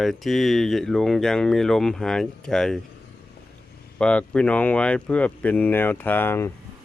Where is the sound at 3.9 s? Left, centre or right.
Centre.